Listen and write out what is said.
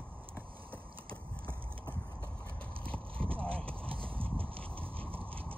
Sorry.